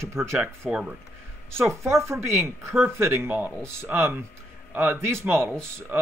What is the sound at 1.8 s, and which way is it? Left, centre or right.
Speech, right.